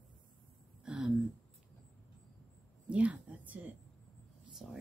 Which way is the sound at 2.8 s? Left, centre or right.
Right.